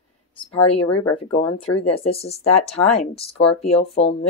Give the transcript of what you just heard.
It's part of your rebirth. You're going through this. This is that time. Scorpio full moon.